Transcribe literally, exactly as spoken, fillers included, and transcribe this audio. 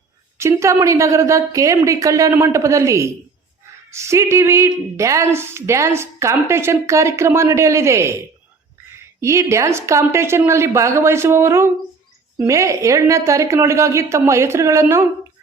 ಚಿಂತಾಮಣಿ ನಗರದ ಕೆಎಂಡಿ ಕಲ್ಯಾಣ ಮಂಟಪದಲ್ಲಿ CTV dance dance competition ಕಾರ್ಯಕ್ರಮ ನಡೆಯಲಿದೆ. ಈ ಡ್ಯಾನ್ಸ್ ಕಾಂಪಿಟೇಷನ್ನಲ್ಲಿ ಭಾಗವಹಿಸುವವರು ಮೇ ಏಳನೇ ತಾರೀಕಿನೊಳಗಾಗಿ ತಮ್ಮ ಹೆಸರುಗಳನ್ನು.